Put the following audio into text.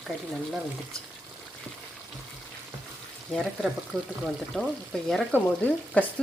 கறி நல்லா வந்துடுச்சு. இறக்குற பக்குவத்துக்கு வந்துட்டோம். இப்போ இறக்கும் போது கஸ்தூரி.